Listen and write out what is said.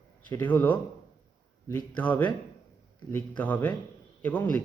সেটি হলো লিখতে হবে, লিখতে হবে এবং লিখতে।